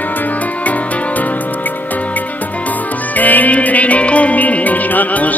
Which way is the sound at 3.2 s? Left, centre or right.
Left.